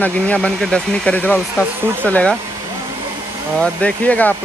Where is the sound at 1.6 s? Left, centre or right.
Centre.